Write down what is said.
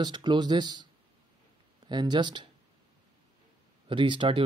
Just close this and just restart your.